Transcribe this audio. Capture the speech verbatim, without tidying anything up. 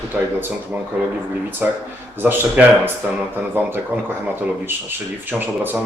Tutaj do Centrum Onkologii w Gliwicach, zaszczepiając ten, ten wątek onkohematologiczny, czyli wciąż obracamy.